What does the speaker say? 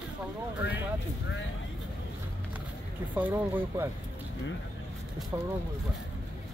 Kifaurongo yuko wapi? Kifaurongo yuko wapi? Kifaurongo yuko wapi?